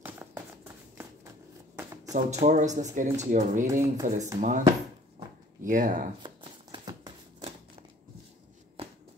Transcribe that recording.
So Taurus, let's get into your reading for this month. Yeah.